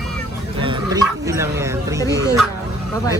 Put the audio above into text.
Ayan, 3K lang yan. 3K 3K lang. Babae.